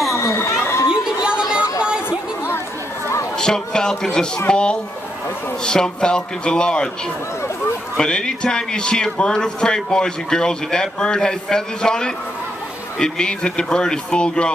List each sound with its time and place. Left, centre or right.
0.1 s chatter: left
1.0 s chatter: centre
2.0 s chatter: left
3.3 s speech: centre
8.0 s speech: centre